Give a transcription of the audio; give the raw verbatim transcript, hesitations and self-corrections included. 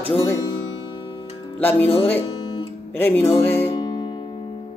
Maggiore, La minore, Re minore.